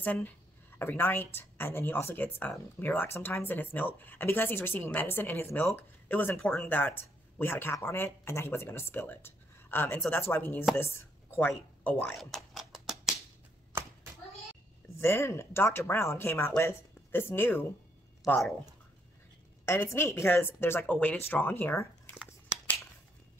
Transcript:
Every night, and then he also gets Miralax sometimes in his milk. And because he's receiving medicine in his milk, it was important that we had a cap on it and that he wasn't going to spill it. And so that's why we use this quite a while. Then Dr. Brown came out with this new bottle. And it's neat because there's like a weighted straw in here.